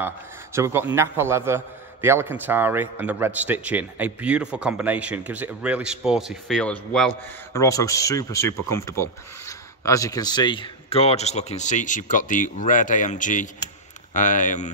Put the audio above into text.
So we've got Nappa leather, the Alcantara and the red stitching. A beautiful combination, gives it a really sporty feel as well. They're also super, super comfortable. As you can see, gorgeous looking seats. You've got the red AMG.